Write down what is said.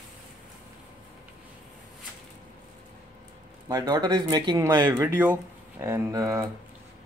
My daughter is making my video and.